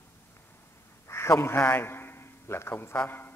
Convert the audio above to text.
Không hai là không pháp.